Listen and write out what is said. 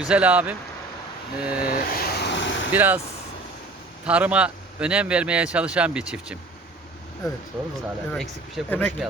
Güzel abim biraz tarıma önem vermeye çalışan bir çiftçim. Evet. Doğru mu Salih abi? Evet. Eksik bir şey konuşmayalım.